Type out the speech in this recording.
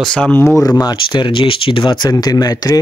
Sam mur ma 42 cm.